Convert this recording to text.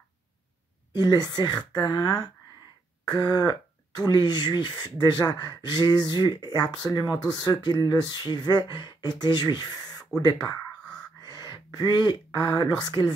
Il est certain que tous les Juifs, déjà Jésus et absolument tous ceux qui le suivaient, étaient juifs au départ. Puis, lorsqu'ils